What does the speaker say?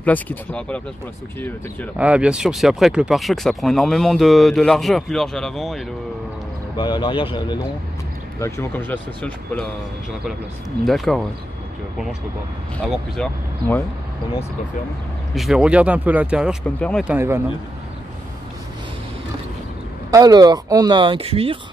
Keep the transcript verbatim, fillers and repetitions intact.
Place qu'il te faut. J'aurai pas la place pour la stocker euh, telle quelle. Ah bien sûr, parce qu'après avec le pare-choc, ça prend énormément de, de largeur. Plus large à l'avant et le, bah, à l'arrière, elle est long. Là actuellement, comme je la stationne, je peux pas la, j'aurai pas la place. D'accord, ouais. Donc euh, pour le moment, je peux pas. À voir plus tard. Ouais. Pour le moment, c'est pas ferme. Je vais regarder un peu l'intérieur, je peux me permettre, hein, Evan. Hein. Alors, on a un cuir.